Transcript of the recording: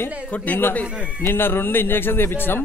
నిన్న 2 ఇంజక్షన్స్ వేయించినాం.